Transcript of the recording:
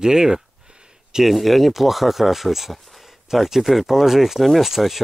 Деревьев тень, и они плохо окрашиваются. Так, теперь положи их на место.